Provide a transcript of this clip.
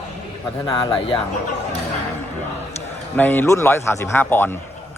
พัฒนาหลายอย่างครับ ในรุ่น 135 ปอนด์